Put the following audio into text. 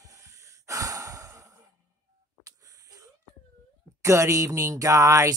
Good evening, guys.